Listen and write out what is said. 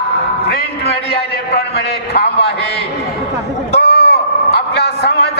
Print media, electronic media एक खांब आहे. तो आपल्या समाज.